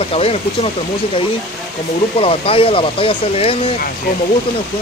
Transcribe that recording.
Que vayan, escuchen nuestra música ahí, como Grupo La Batalla, La Batalla CLN, como gusten, nos pueden.